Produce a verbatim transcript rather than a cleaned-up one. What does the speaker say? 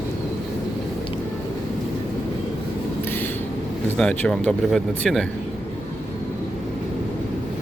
Не знаю, чи вам добре видно ціни.